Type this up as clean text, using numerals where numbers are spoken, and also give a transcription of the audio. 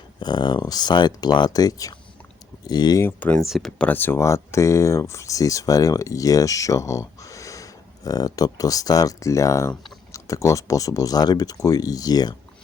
Сайт платить і, в принципі, працювати в цій сфері є з чого. Тобто старт для такого способу заробітку є.